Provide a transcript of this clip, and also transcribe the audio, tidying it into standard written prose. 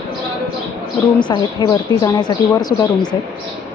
Rooms आहेत हे वरती जाण्यासाठी, वरसुद्धा रूम्स आहेत.